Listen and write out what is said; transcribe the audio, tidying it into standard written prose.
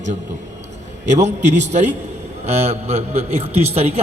পর্যন্ত এবং 30 তারিখ, 31 তারিখে।